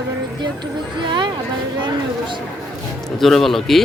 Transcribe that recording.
আবার দিয়ে একটা ব্যক্তি আয়, আবার এনে বসে। জোরে বলো কি?